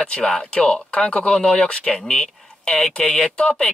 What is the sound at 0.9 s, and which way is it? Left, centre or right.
Speech, left.